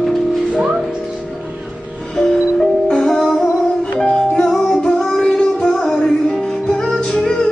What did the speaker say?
I want nobody, nobody but you.